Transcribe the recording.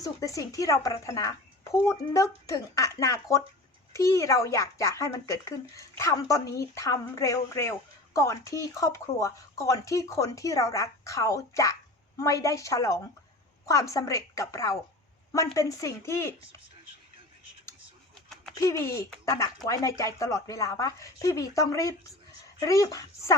สุขในสิ่งที่เราปรารถนา พูดนึกถึงอนาคตที่เราอยากจะให้มันเกิดขึ้นทำตอนนี้ทำเร็วๆ ก่อนที่ครอบครัว ก่อนที่คนที่เรารักเขาจะไม่ได้ฉลองความสำเร็จกับเรา มันเป็นสิ่งที่ พี่วีตระหนักไว้ในใจตลอดเวลาว่า พี่วีต้องรีบรีบ